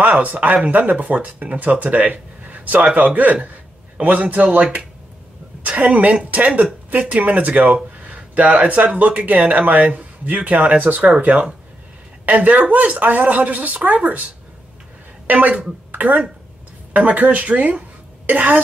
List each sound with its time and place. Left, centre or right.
0.2 s speech: right
4.0 s speech: right
5.6 s a woman's voice: right
15.2 s speech: right